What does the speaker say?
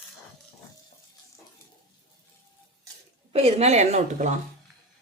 இப்போ இது மேலே எண்ணெய் விட்டுக்கலாம்.